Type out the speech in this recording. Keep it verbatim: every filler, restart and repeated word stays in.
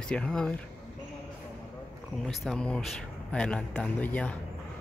A ver cómo estamos adelantando ya.